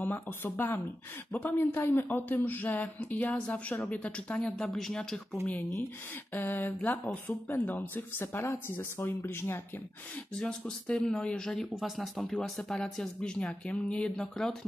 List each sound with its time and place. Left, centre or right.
0.0 s speech: left; by 5.0 s centre
5.1 s speech: centre
6.3 s speech: left
10.3 s speech: centre
11.7 s speech: centre